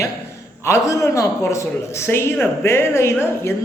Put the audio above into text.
அதில் நான் குறை சொல்ல, செய்கிற வேலையில் எந்த